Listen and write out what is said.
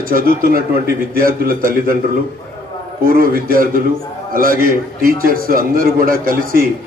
చదువుతున్నటువంటి విద్యార్థుల తల్లిదండ్రులు, పూర్వ విద్యార్థులు, అలాగే టీచర్స్ అందరూ కూడా కలిసి.